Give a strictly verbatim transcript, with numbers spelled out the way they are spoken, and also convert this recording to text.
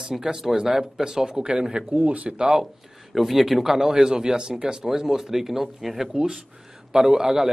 Cinco questões. Na época o pessoal ficou querendo recurso e tal. Eu vim aqui no canal, resolvi as cinco questões, mostrei que não tinha recurso para a galera.